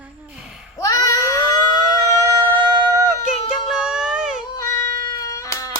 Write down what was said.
ว้าว เก่งจังเลย